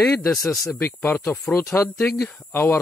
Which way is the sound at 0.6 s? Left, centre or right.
Left.